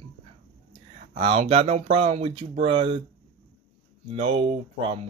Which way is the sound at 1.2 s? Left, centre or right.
Right.